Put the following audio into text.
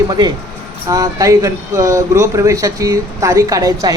मध्ये काही गृहप्रवेशाची तारीख काढायचं आहे.